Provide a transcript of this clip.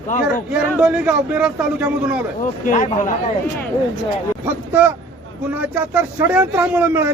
एरंडोली गाव, मिरज तालुक्यामधून आलोय. फक्त कुणाच्या तर षडयंत्रामुळे मिळाले.